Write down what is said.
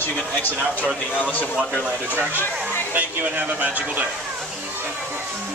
You can exit out toward the Alice in Wonderland attraction. Thank you and have a magical day.